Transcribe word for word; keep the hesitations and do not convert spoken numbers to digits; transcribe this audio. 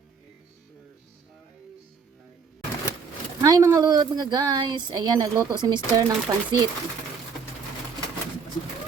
Hi mga lod, mga guys. Ayan, nagluto si Mister ng pansit.